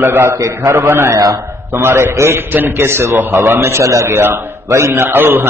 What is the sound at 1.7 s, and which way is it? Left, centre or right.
A man's voice, right.